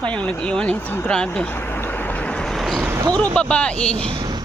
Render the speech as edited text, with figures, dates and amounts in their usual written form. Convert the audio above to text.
Kayang nag-iwan ito, grabe. Puro babae.